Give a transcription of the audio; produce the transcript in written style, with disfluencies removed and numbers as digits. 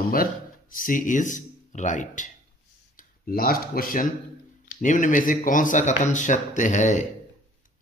Number C is right. Last question, निम्न में से कौन सा कथन सत्य है?